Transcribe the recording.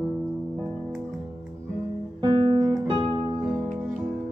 (no speech)